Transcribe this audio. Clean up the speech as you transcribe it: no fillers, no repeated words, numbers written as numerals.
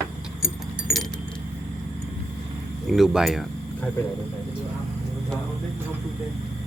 ยังดูใบอ่ะ ใครไปไหนไปไหน